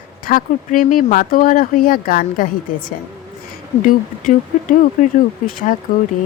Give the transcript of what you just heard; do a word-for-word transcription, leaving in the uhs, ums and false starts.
ঠাকুর প্রেমে মাতোয়ারা হইয়া গান গাহিতেছেন। ডুব ডুব ডুব রূপ সাগরে।